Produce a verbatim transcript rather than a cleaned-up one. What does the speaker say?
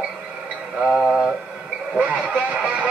Uh,